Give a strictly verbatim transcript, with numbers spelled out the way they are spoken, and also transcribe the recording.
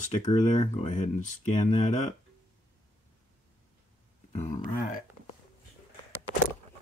Sticker there. Go ahead and scan that up. All right.